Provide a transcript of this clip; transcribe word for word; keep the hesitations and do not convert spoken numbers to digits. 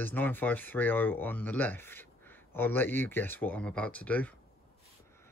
There's nine five three oh on the left. I'll let you guess what I'm about to do.